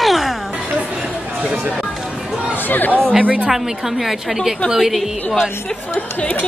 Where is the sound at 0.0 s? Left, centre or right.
Centre.